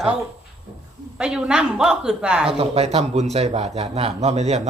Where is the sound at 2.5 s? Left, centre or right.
Right.